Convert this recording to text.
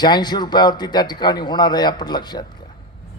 86 रुपयावरती त्या ठिकाणी होणार आहे, आपण लक्षात घ्या.